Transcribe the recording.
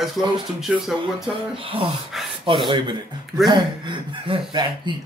Eyes closed, two chips at one time. Hold on, wait a minute. Ready? That heat.